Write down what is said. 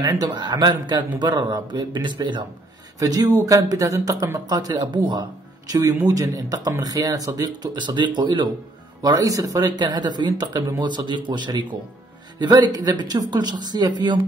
عندهم أعمالهم كانت مبررة بالنسبة لهم. فجيوو كانت بدها تنتقم من قاتل أبوها، تشوي موجن انتقم من خيانة صديقه إله، ورئيس الفريق كان هدفه ينتقم لموت صديقه وشريكه. لذلك إذا بتشوف كل شخصية فيهم.